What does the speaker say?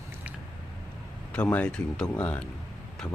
ทำไมถึงต้องอ่าน